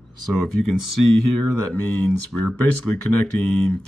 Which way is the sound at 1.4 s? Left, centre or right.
Centre.